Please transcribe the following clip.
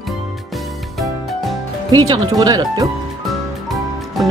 みーちゃんのちょうだいだってよ。